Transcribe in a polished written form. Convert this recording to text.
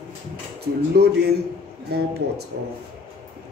To load in more pots or.